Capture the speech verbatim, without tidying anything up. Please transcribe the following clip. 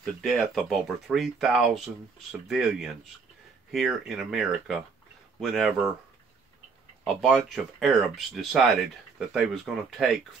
The death of over three thousand civilians here in America whenever a bunch of Arabs decided that they was gonna take